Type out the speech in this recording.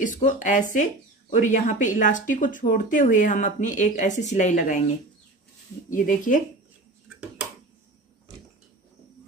इसको ऐसे और यहाँ पे इलास्टिक को छोड़ते हुए हम अपनी एक ऐसी सिलाई लगाएंगे। ये देखिए।